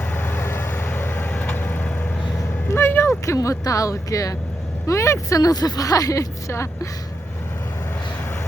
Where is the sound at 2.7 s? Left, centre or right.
Left.